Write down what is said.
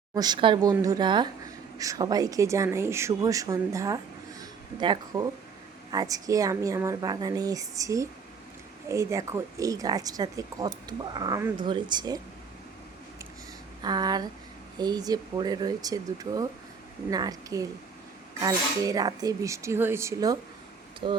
নমস্কার বন্ধুরা, সবাইকে জানাই শুভ সন্ধ্যা। দেখো, আজকে আমি আমার বাগানে এসেছি। এই দেখো, এই গাছটাতে কত আম ধরেছে। আর এই যে পড়ে রয়েছে দুটো নারকেল। কালকে রাতে বৃষ্টি হয়েছিল, তো।